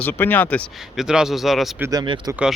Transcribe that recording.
Зупинятись. Відразу зараз підемо, як то кажуть.